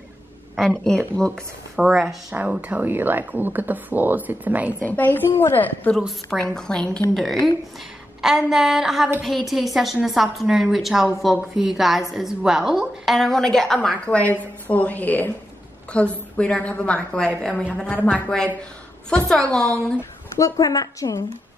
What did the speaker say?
And it looks fresh, I will tell you. Like, look at the floors, it's amazing. Amazing what a little spring clean can do. And then I have a PT session this afternoon, which I'll vlog for you guys as well. And I want to get a microwave for here because we don't have a microwave and we haven't had a microwave for so long. Look, we're matching.